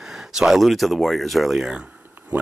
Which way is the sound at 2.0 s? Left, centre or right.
Right.